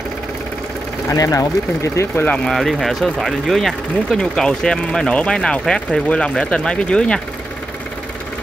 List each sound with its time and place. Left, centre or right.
1.1 s speech: left
2.1 s speech: centre
2.4 s speech: centre